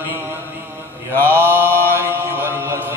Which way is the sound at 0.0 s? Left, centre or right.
Right.